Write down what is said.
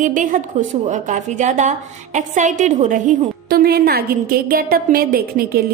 बेहद खुश हूँ और काफी ज्यादा एक्साइटेड हो रही हूँ तुम्हें नागिन के गेटअप में देखने के लिए।